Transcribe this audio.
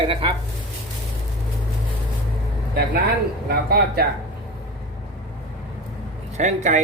นะครับ จากนั้นเราก็จะ ใช้กรรไกร